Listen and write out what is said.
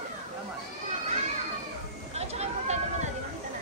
Tama. At saka importante naman natin, makita.